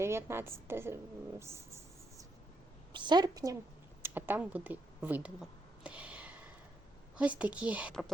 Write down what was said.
19 серпня, а там буде видно. Ось такі.